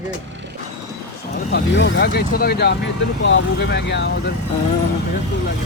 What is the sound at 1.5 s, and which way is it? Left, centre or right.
Speech, left.